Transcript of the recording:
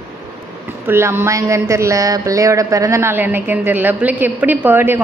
பிள்ளை அம்மா எங்கன்னு தெரில, பிள்ளையோட பிறந்த நாள் என்னைக்குன்னு தெரில, பிள்ளைக்கு எப்படி பர்த்டே.